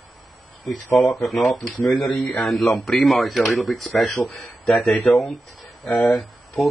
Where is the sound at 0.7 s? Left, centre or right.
Centre.